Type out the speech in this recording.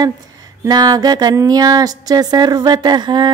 नागकन्याश्च सर्वतः।